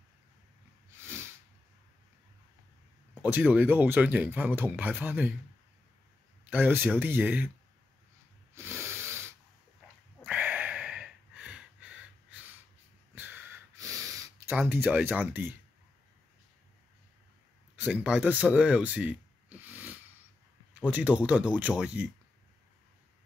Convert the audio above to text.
我知道你都好想贏返個銅牌返嚟，但有時有啲嘢爭啲就係爭啲，成敗得失咧，有時我知道好多人都好在意。